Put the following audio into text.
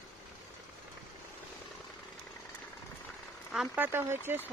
আম পাতা হয়েছে।